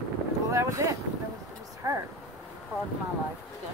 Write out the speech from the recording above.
Well, that was it. It was her. Part of my life.